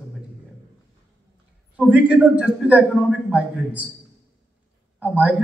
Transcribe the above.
Somebody here. So we cannot just be the economic migrants. A migrant.